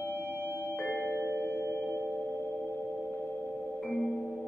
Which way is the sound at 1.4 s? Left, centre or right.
Left.